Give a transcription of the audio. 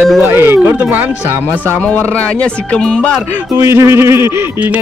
Dua ekor teman, sama-sama warnanya si kembar. Wih, wih, wih. Ini.